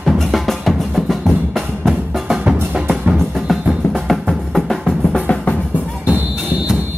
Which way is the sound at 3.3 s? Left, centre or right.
Centre.